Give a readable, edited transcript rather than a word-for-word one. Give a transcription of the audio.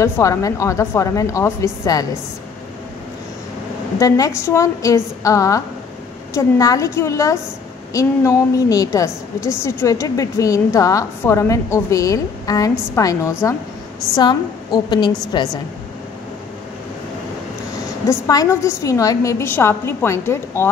Foramen or the foramen of Vesalius. The next one is a canaliculus innominatus, which is situated between the foramen ovale and spinosum, some openings present. The spine of the sphenoid may be sharply pointed or